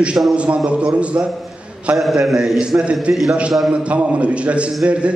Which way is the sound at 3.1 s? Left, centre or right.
Right.